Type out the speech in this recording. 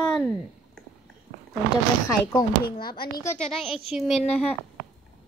ผมจะไปไขกล่องเพลงลับ อันนี้ก็จะได้ achievement นะฮะ